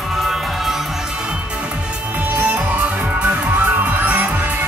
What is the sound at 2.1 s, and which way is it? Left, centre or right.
Music, right.